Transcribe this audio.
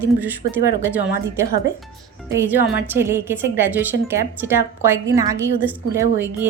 দিন বৃহস্পতিবার ওকে জমা দিতে হবে। তো এই যে আমার ছেলে এঁকেছে গ্র্যাজুয়েশন ক্যাপ, যেটা কয়েকদিন আগেই ওদের স্কুলে হয়ে গিয়ে।